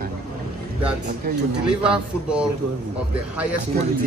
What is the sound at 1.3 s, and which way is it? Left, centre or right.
Speech, right.